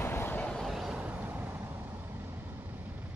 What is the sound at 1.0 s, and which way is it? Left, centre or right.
Vehicle, right.